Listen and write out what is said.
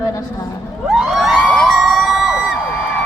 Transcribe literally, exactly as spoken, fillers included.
ด้วยนะคะ